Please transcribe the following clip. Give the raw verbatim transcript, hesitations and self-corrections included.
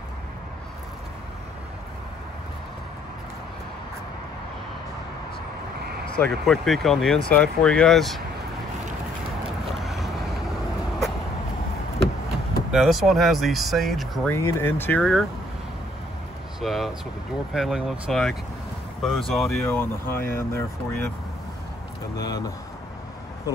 It's like a quick peek on the inside for you guys. Now this one has the sage green interior. So that's what the door paneling looks like. Bose audio on the high end there for you. And then a little